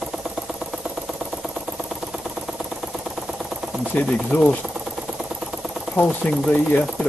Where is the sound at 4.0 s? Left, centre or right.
Left.